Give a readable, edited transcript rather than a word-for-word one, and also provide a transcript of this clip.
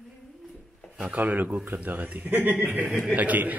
Encore le logo Club Dorothée. OK.